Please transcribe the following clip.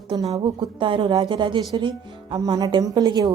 ನಾವು ಕುತ್ತಾರು ರಾಜರಾಜೇಶ್ವರಿ ಅಮ್ಮನ ಟೆಂಪಲ್ಗೆ.